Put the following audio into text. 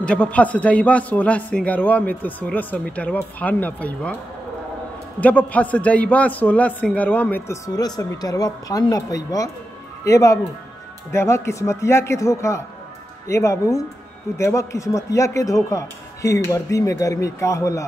जब फंस जाइबा 16 सिंगरवा में तो 1600 मीटरवा फान ना पैबा। जब फंस जाइबा 16 सिंगरवा में तो 1600 मीटरवा फान ना पैबा। ए बाबू देवा किस्मतिया के धोखा, ए बाबू तू देवा किस्मतिया के धोखा, ही वर्दी में गर्मी का होला।